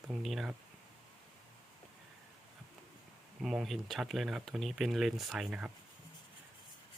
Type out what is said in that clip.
ตรงนี้นะครับ มองเห็นชัดเลยนะครับ ตัวนี้เป็นเลนส์ใสนะครับ